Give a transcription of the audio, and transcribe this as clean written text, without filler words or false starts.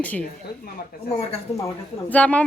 মামার কাছে তো, মামার কাছে। যা।